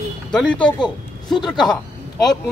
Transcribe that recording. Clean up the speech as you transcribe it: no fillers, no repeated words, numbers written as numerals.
दलितों को शूद्र कहा और।